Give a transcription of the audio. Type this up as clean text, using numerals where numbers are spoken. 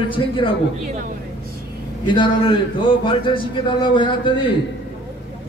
챙기라고, 이 나라를 더 발전시켜달라고 해왔더니.